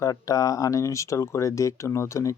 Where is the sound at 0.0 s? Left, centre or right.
Left.